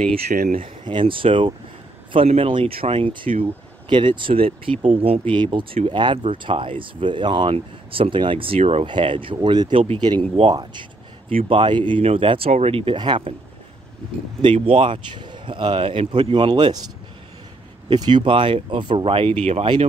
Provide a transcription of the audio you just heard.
And so fundamentally trying to get it so that people won't be able to advertise on something like ZeroHedge, or that they'll be getting watched. If you buy, you know, that's already happened. They watch and put you on a list. If you buy a variety of items,